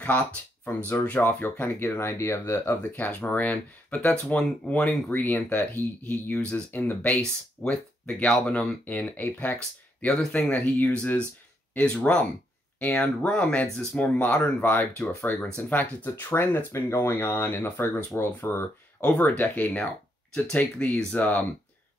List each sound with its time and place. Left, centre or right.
1.0 s speech: centre
15.3 s speech: centre
15.7 s speech: left
18.4 s speech: left
19.2 s speech: left